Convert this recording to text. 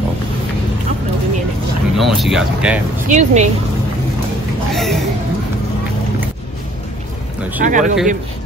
I'm gonna give me a next one. You know she got some cabbage. Excuse me. No, she work here?